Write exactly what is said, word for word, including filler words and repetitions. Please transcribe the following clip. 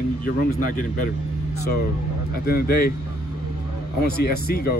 Your room is not getting better. So at the end of the day, I wanna see S C go.